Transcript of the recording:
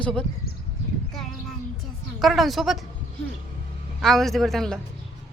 सोबत? कर्णांच्या संग. करडांसोबत. आवाज दे बरं त्यांना.